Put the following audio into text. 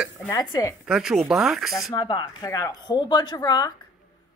And that's it. That's your box? That's my box. I got a whole bunch of rock.